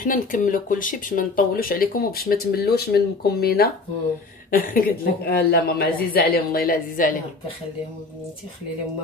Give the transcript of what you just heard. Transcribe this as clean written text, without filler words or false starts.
حنا نكملوا كلشي باش ما نطولوش عليكم وباش ما تملوش من مكمينه. قلت لك لا ماما عزيزه عليهم، والله الا عزيزه عليهم. ربي يخليهم بنيتي، خلي لهم.